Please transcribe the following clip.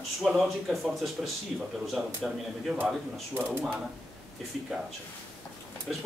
Sua logica e forza espressiva, per usare un termine medievale, di una sua umana efficacia.